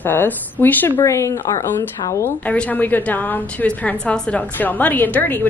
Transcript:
Us. We should bring our own towel. Every time we go down to his parents' house, the dogs get all muddy and dirty, which